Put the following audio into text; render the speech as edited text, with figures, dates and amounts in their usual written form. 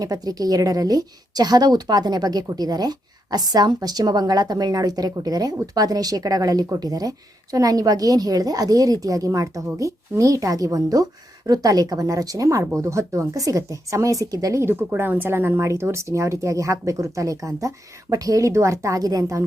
ಪತ್ರಿಕೆ 2ರಲ್ಲಿ ಚಹಾದ ಉತ್ಪಾದನೆ ಬಗ್ಗೆ ಕೊಟ್ಟಿದ್ದಾರೆ. ಅಸ್ಸಾಂ, ಪಶ್ಚಿಮ ಬಂಗಾಳ, ತಮಿಳುನಾಡು ಇತರೆ ಕೊಟ್ಟಿದ್ದಾರೆ. ಉತ್ಪಾದನೆ ಶೇಕಡಗಳಲ್ಲಿ ಕೊಟ್ಟಿದ್ದಾರೆ. ಸೊ ನಾನು ಇವಾಗ ಏನು ಹೇಳಿದೆ ಅದೇ ರೀತಿಯಾಗಿ ಮಾಡ್ತಾ ಹೋಗಿ ನೀಟಾಗಿ ಒಂದು ವೃತ್ತಲೇಖವನ್ನು ರಚನೆ ಮಾಡ್ಬೋದು. 10 ಅಂಕ ಸಿಗುತ್ತೆ. ಸಮಯ ಸಿಕ್ಕಿದ್ದಲ್ಲಿ ಇದಕ್ಕೂ ಕೂಡ ಒಂದ್ಸಲ ನಾನು ಮಾಡಿ ತೋರಿಸ್ತೀನಿ ಯಾವ ರೀತಿಯಾಗಿ ಹಾಕಬೇಕು ವೃತ್ತಲೇಖ ಅಂತ. ಬಟ್ ಹೇಳಿದ್ದು ಅರ್ಥ ಆಗಿದೆ ಅಂತ.